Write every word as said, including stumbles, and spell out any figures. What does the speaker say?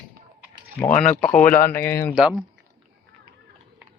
Mukhang nagpakawala na yung dam.